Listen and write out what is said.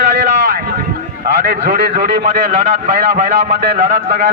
झालेला आहे आणि जोडी जोडीमध्ये लढत, बैला बैलामध्ये लढत बघायला.